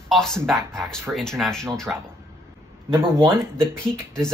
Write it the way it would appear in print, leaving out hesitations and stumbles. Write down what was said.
Awesome backpacks for international travel. Number one, the Peak Design.